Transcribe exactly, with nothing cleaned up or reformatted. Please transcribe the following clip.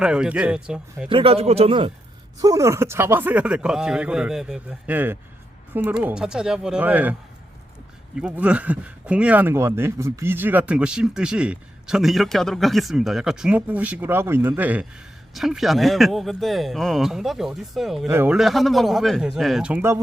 이게. 그렇죠, 그렇죠. 네, 좀 작은 그래가지고 저는 손으로 잡아서 해야 될 것 같아요. 아, 이거를. 네네네네. 예, 손으로. 찬찬히 한번 해봐요. 예. 이거 무슨 공예하는 것 같네. 무슨 비즈 같은 거 심듯이 저는 이렇게 하도록 하겠습니다. 약간 주먹구구식으로 하고 있는데 창피하네. 네, 뭐 근데 어. 정답이 어디 있어요? 그냥 네, 원래 하는 방법에 대로 하면 되죠. 예, 정답은.